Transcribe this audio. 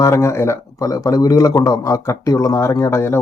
നാരങ്ങ ഇല പല പല വീടുകളിലൊക്കെ ഉണ്ടാവും. ആ കട്ടിയുള്ള നാരങ്ങയുടെ ഇല.